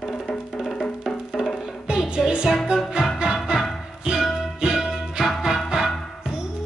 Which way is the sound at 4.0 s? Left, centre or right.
Centre.